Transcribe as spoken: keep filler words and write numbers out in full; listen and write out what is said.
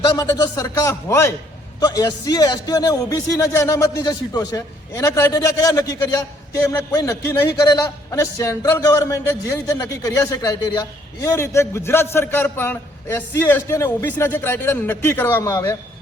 બધા માટે જો સરખા હોય તો એસસી, એસટી અને ઓબીસીના જે અનામતની જે સીટો છે એના ક્રાઇટેરિયા કયા નક્કી કર્યા તે એમણે કોઈ નક્કી નહીં કરેલા. અને સેન્ટ્રલ ગવર્મેન્ટે જે રીતે નક્કી કર્યા છે ક્રાઇટેરિયા, એ રીતે ગુજરાત સરકાર પણ એસસી, એસટી અને ઓબીસીના જે ક્રાઇટેરિયા નક્કી કરવામાં આવે.